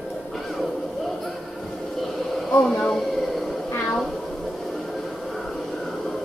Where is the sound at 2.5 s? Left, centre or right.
Left.